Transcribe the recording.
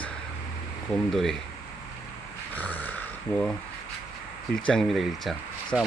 곰돌이. 뭐 일장입니다, 일장.